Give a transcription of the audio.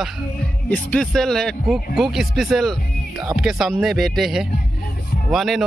special है, cook special आपके सामने बैठे हैं, one and